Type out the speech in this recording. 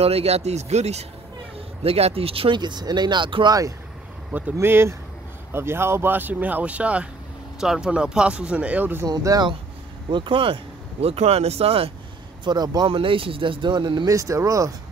They got these goodies, they got these trinkets, and they not crying. But the men of Yahweh Bashim Yahawashi, starting from the apostles and the elders on down, we're crying. We're crying and sighing for the abominations that's done in the midst thereof.